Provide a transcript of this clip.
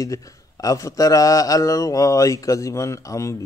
अफ्तरा अलल्लाहि कज़िबन अम।